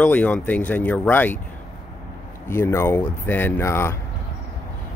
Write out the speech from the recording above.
Early on things and you're right, you know, then.